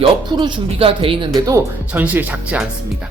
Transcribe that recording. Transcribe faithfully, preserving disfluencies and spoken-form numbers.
옆으로 준비가 돼 있는데도 전실 작지 않습니다.